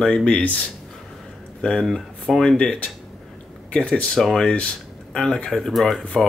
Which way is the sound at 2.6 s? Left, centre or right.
Left.